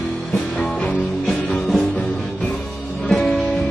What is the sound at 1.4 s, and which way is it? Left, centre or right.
Music, left.